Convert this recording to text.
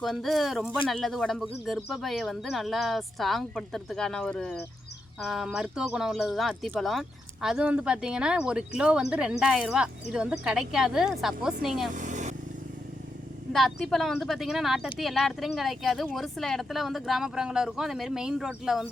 வந்து ரொம்ப நல்லது உடம்புக்கு. கர்ப்பப்பையை வந்து நல்லா ஸ்ட்ராங் படுத்துறதுக்கான ஒரு மருத்துவ குணம் உள்ளது தான் அத்திப்பழம். அது வந்து பார்த்திங்கன்னா ஒரு கிலோ வந்து 2000 ரூபா. இது வந்து கிடைக்காது. சப்போஸ் நீங்கள் இந்த அத்திப்பழம் வந்து பார்த்திங்கன்னா நாட்டத்தி எல்லா இடத்துலையும் கிடைக்காது. ஒரு சில இடத்துல வந்து கிராமப்புறங்களில் இருக்கும். அதேமாரி மெயின் ரோட்டில் வந்து.